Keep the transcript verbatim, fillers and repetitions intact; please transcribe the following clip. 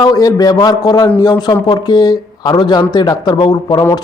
এর ব্যবহার করার নিয়ম সম্পর্কে আরও জানতে ডাক্তারবাবুর পরামর্শ।